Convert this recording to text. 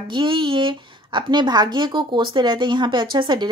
ये अपने भाग्य को कोसते रहते हैं। यहाँ पे अच्छा सा।